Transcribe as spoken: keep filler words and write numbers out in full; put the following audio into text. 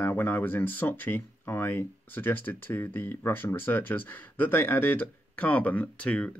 Now, when I was in Sochi, I suggested to the Russian researchers that they added carbon to